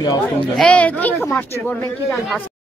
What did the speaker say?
Ավտոն դեմ։ Ինքը մարդ չի, որ մենք իրան։